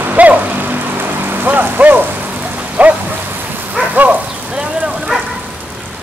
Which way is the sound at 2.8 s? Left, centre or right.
Right.